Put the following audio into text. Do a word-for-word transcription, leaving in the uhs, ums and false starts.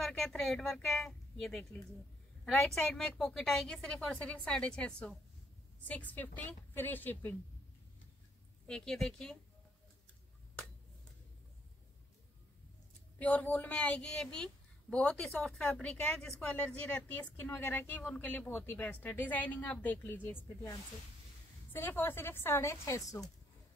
Work है, thread work है, ये देख लीजिए। राइट साइड में एक पॉकेट आएगी, सिर्फ और सिर्फ साढ़े छह सौ, six fifty free shipping. एक ये देखिए, प्योर वूल में आएगी, ये भी बहुत ही सॉफ्ट फैब्रिक है, जिसको एलर्जी रहती है स्किन वगैरह की वो उनके लिए बहुत ही बेस्ट है। डिजाइनिंग आप देख लीजिए इस पे ध्यान से, सिर्फ और सिर्फ साढ़े छह सौ।